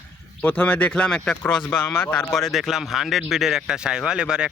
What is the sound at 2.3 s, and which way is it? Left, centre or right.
Speech, centre.